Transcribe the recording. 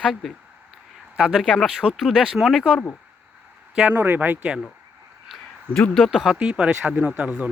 থাকবে? তাদেরকে আমরা শত্রু দেশ মনে করব? কেন রে ভাই, কেন? যুদ্ধ তো হতেই পারে স্বাধীনতার জন্য।